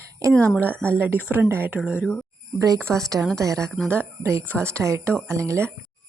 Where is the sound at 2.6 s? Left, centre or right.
Right.